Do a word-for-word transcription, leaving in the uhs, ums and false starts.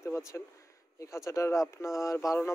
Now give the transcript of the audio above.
দেখতে পাচ্ছেন এই খাঁচাটার আপনার বারো।